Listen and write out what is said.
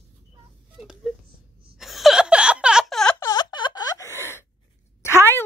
Tyler.